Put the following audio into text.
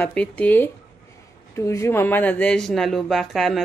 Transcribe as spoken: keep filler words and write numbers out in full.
Pe te, toujours mama Nadege nalobaka.